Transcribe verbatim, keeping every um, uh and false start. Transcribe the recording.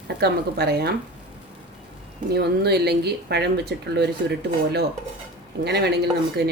ഒക്കെ നമുക്ക് പറയാം. ഇനി ഒന്നുമില്ലെങ്കിൽ പഴം വെച്ചിട്ടുള്ള ഒരു ചുരുട്ട് പോലോ എങ്ങനെ വേണമെങ്കിലും നമുക്കിതിനെ.